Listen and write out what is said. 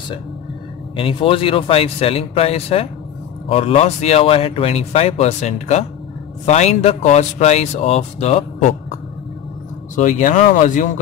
है, यानी 405 selling price है और लॉस दिया हुआ है 25% का। Find the cost price of the book. So यहाँ हम अज्यूम।